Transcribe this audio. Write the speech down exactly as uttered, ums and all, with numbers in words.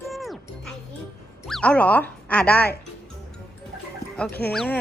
เอาเหรอ อ่าได้ โอเค